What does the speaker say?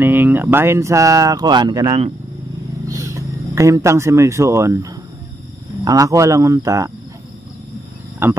Ning bahin sa kuan kanang kahimtang sa mga igsuon. Ang ako lang unta ang.